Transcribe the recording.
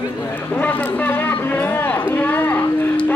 What a ya.